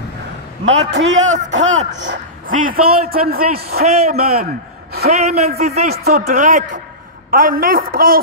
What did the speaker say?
Matthias Katsch, Sie sollten sich schämen! Schämen Sie sich zu Dreck! Ein Missbrauch.